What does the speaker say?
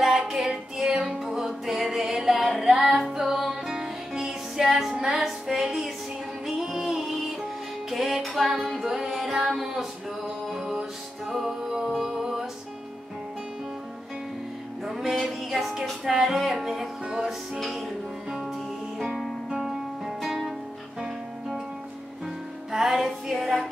Que el tiempo te dé la razón y seas más feliz sin mí que cuando éramos los dos. No me digas que estaré mejor sin ti. Pareciera.